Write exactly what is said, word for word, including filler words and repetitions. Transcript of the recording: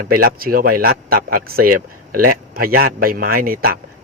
ไปรับเชื้อไวรัสตับอักเสบ และพยาธิใบไม้ในตับ